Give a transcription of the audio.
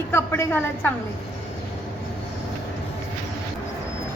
कपडे घालायला चांगले.